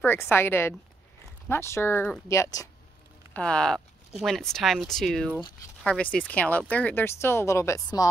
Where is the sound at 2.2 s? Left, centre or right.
Left.